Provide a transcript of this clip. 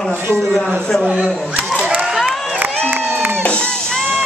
I fooled around and fell in love.